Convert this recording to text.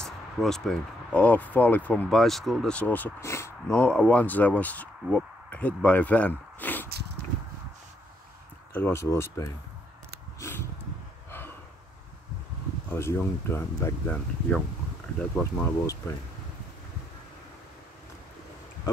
Worst pain. Oh, falling from bicycle, that's also... No, once I was hit by a van. That was the worst pain. I was young back then, young. That was my worst pain.